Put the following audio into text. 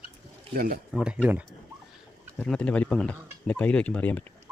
ഇത് കണ്ട? അവിടെ ഇത് കണ്ട, ഒരെണ്ണത്തിന്റെ വലിപ്പം കണ്ട, എന്റെ കയ്യിൽ വയ്ക്കുമ്പോൾ അറിയാൻ പറ്റും.